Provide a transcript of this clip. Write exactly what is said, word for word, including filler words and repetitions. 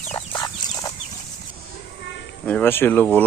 এবার হলো।